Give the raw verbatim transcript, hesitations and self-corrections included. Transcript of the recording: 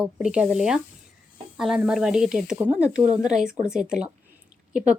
பிடிக்காது இல்லையா? அதெல்லாம் அந்த மாதிரி வடிகட்டி எடுத்துக்கோங்க. இந்த தூளை வந்து ரைஸ் கூட சேர்த்துடலாம். இப்போ.